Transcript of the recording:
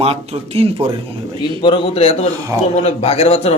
মাত্র 3 পরের মনে হয় ভাই। 3 পরের কবুতর এত বড়, পুরো মনে হয় বাঘের বাচ্চা।